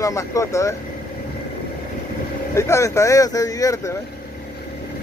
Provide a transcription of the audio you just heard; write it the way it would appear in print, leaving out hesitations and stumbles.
La mascota, ¿ves? Ahí está, hasta ellos se divierten, ¿ves?